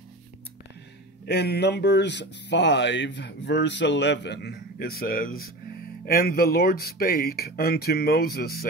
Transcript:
In Numbers 5, verse 11, it says, "And the Lord spake unto Moses,